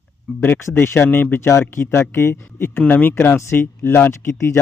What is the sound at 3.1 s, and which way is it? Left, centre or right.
Speech, left.